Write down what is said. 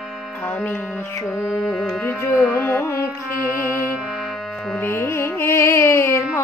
আমি সূর্যমুখী ফুলের।